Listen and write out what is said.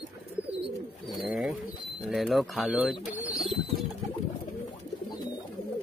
ले लो, खा लो।